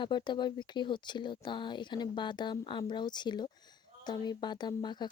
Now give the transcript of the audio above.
খাবার দাবার বিক্রি হচ্ছিল, তা এখানে বাদাম আমড়াও ছিল। তো আমি বাদাম মাখা।